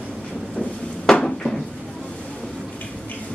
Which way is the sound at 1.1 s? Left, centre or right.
Centre.